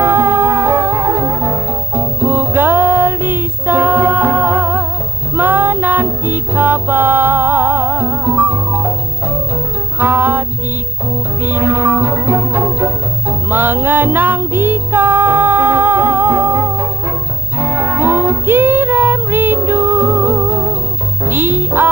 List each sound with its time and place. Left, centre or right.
0.0 s music: right
9.9 s music: right
11.4 s music: right